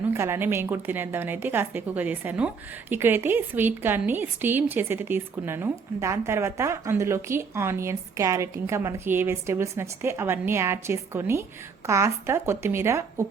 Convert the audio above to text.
ఇంకా అలానే మేము కూడా తినేద్దామని అయితే కాస్త ఎక్కువగా చేశాను. ఇక్కడైతే స్వీట్ కార్న్ని స్టీమ్ చేసి అయితే తీసుకున్నాను. దాని తర్వాత అందులోకి ఆనియన్స్, క్యారెట్, ఇంకా మనకి ఏ వెజిటేబుల్స్ నచ్చితే అవన్నీ యాడ్ చేసుకొని కాస్త కొత్తిమీర, ఉప్పు.